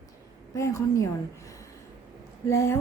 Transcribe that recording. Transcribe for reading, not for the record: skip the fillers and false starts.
แป้งเขาเหนียว แล้ว